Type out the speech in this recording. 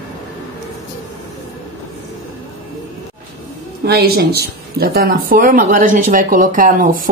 Aí, gente, já tá na forma. Agora a gente vai colocar no